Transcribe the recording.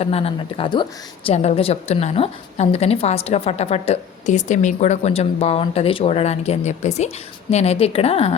అన్నట్టు కాదు, జనరల్గా చెప్తున్నాను. అందుకని ఫాస్ట్గా ఫటాఫట్ తీస్తే మీకు కూడా కొంచెం బాగుంటుంది చూడడానికి అని చెప్పేసి నేనైతే ఇక్కడ.